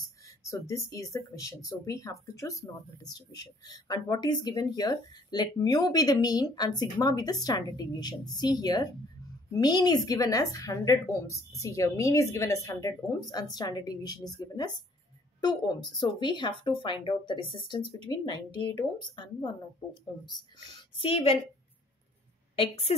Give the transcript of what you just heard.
So this is the question. So we have to choose normal distribution. And what is given here? Let mu be the mean and sigma be the standard deviation. See here, mean is given as 100 ohms. See here, mean is given as 100 ohms and standard deviation is given as 2 ohms. So we have to find out the resistance between 98 ohms and 102 ohms. See, when x is